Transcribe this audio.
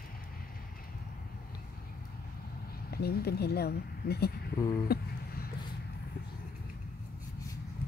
อันนี้มันเป็นเห็ดแล้วนี่